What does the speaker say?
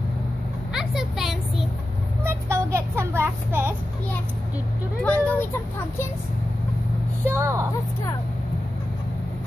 I'm so fancy. Let's go get some breakfast. Yeah. Do you want to go eat some pumpkins? Sure. Let's go.